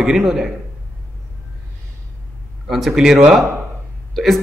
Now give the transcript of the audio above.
Green हो जाएगा। Concept clear हुआ? तो इस